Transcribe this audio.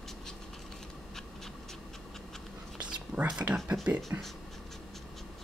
Just rough it up a bit.